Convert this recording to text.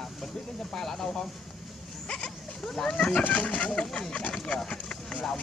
Mình biết đến Champa là ở đâu không? Là miền Trung của Việt Nam bây giờ là.